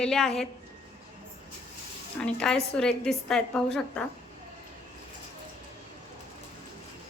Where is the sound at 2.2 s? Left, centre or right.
Centre.